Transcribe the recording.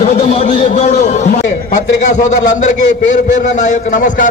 పెద్ద మాటలు చెప్పాడు. పత్రికా సోదరులందరికీ పేరు పేరున నా యొక్క నమస్కారం.